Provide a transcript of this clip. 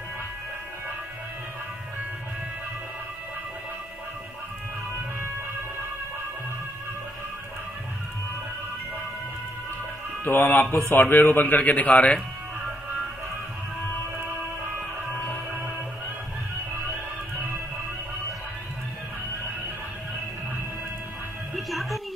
तो हम आपको सॉफ्टवेयर ओपन करके दिखा रहे हैं। ये क्या कर रही?